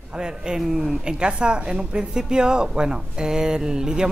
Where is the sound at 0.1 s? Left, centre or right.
Centre.